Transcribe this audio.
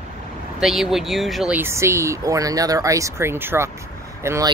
that you would usually see on another ice cream truck in